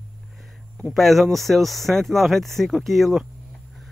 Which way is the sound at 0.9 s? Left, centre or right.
Centre.